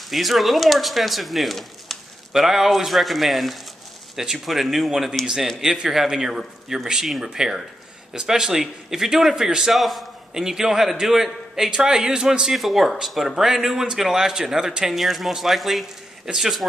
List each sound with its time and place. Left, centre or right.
0.1 s speech: centre
2.3 s speech: centre
5.2 s speech: centre
9.8 s speech: centre
10.3 s speech: centre
12.5 s speech: centre